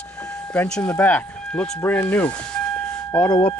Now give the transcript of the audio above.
Bench in the back, looks brand new. Auto up.